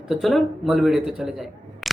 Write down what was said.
তো চলুন মূল ভিডিওতে চলে যাই।